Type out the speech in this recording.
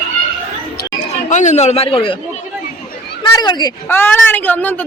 ഒന്ന് നിന്നോളൂ, മാറി കൊടുക്കുക, മാറി കൊടുക്ക്. ഓളാണെങ്കിൽ ഒന്നും.